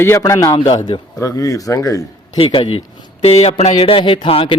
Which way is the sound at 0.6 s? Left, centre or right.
Left.